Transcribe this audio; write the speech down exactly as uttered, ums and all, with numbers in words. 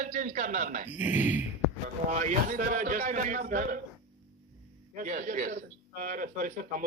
Change करणार नाही. Yes sir, just काय करणार sir? Yes, yes. Sir, sorry sir, थांबव.